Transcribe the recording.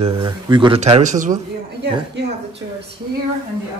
We got a terrace as well? Yeah, you have the terrace here and the